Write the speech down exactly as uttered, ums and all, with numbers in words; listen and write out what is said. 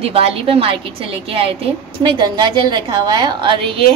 दिवाली पे मार्केट से लेके आए थे। इसमें गंगा जल रखा हुआ है और ये।